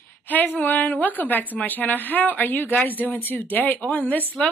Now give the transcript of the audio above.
Hey everyone, welcome back to my channel. How are you guys doing today on this